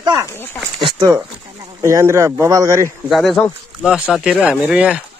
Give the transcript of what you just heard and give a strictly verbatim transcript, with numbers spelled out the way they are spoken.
यस्तो यहाँनिर बबाल गरी जाँदैछौँ। ल साथीहरू, हामीहरू यहाँ।